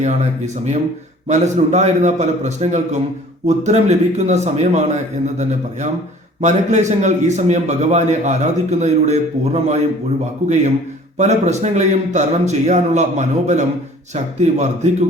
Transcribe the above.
ഈ സമയം. മനസ്സിലുണ്ടായിരുന്ന പല പ്രശ്നങ്ങൾക്കും ഉത്തരം ലഭിക്കുന്ന സമയമാണ് എന്ന് തന്നെ പറയാം. മനക്ലേശങ്ങൾ ഈ സമയം ഭഗവാനെ ആരാധിക്കുന്നതിലൂടെ പൂർണ്ണമായും ഒഴിവാക്കുകയും പല പ്രശ്നങ്ങളെയും തരണം ചെയ്യാനുള്ള മനോബലം ശക്തി വർദ്ധിക്കുക.